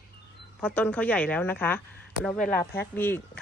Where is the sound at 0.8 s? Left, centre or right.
Centre.